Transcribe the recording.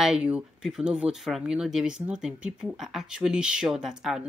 You people no vote for him. You know, there is nothing. People are actually sure that